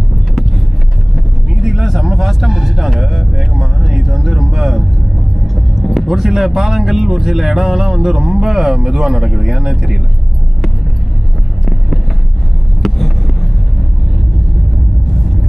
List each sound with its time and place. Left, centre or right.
1.1 s vehicle: centre
6.0 s speech: centre
12.8 s a sound: centre